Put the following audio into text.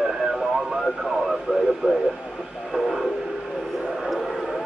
Hammer on my corner, baby, baby.